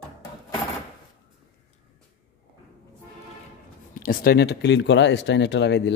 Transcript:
স্ট্রাইনারটা clean করা, স্ট্রাইনারটা লাগাই দিলাম।